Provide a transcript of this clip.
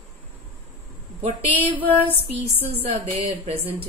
Whatever species are there present